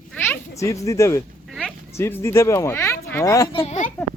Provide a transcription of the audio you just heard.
Chips দিতে হবে, chips দিতে হবে আমার। হ্যাঁ।